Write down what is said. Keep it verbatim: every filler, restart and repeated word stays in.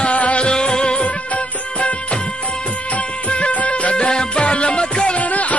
آيو. ڪڏهن بالم ڪرڻ.